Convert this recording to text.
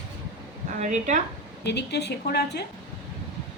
আর এটা যেদিকটা শেকড় আছে।